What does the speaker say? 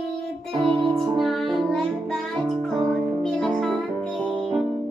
Сидить на батько біля хати.